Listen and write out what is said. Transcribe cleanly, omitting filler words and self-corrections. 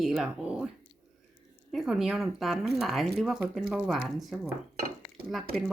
อีกแล้ว โอ้ย นี่ข้าวเหนียวน้ำตาลมันหลาย หรือว่าข้อยเป็นเบาหวานซะบ่ ลักเป็น